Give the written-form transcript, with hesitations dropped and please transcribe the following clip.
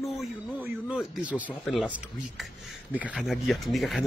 This was to happen last week. Nikakanyagia tu, nikakanyagia.